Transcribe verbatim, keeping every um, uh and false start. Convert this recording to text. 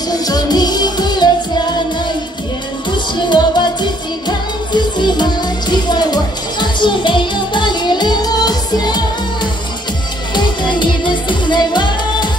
想着你回了家那一天，不是我把自己看自己骂，只怪我当初没有把你留下，带着你的心来玩。